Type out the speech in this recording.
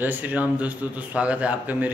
जय श्री राम दोस्तों, तो स्वागत है आपका मेरे।